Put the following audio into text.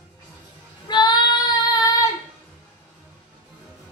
Run!